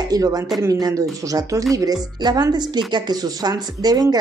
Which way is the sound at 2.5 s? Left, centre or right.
Right.